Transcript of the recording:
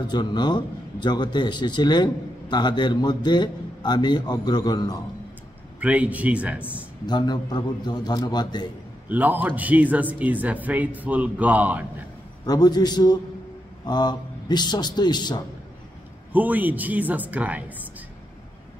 জন্য জগতে এসেছিলেন, তাহাদের মধ্যে আমি অগ্রগণ্য। Praise Jesus. প্রভু ধন্যবাদ দেই। Lord Jesus is a faithful God. প্রভু যীশু বিশ্বস্ত ঈশ্বর। Who is Jesus Christ?